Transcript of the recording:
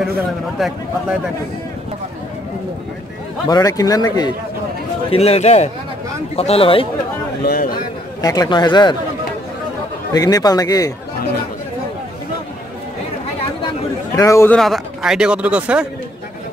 বড় এটা কিনলেন নাকি? কিনলেন এটা? কত হলো ভাই? 1,09,000। এটা কি নেপাল নাকি? এটার ওজন আইডিয়া কতটুকু আছে?